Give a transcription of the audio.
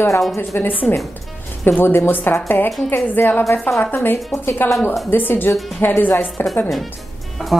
Melhorar o rejuvenescimento. Eu vou demonstrar técnicas e ela vai falar também por que ela decidiu realizar esse tratamento.